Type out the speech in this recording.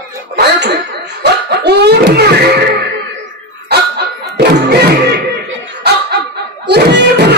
নাই উঠবি। উঠ।